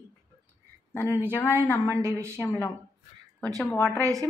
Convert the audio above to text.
నన్ను నిజంగానే నమ్మండి ఈ విషయంలో. కొంచెం వాటర్ వేసి.